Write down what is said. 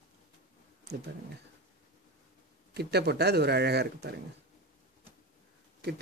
இது பாருங்கள், கிட்ட போட்டால் அது ஒரு அழகாக இருக்குது பாருங்கள். கிட்ட.